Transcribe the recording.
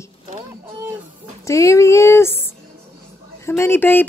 There he is. How many babies?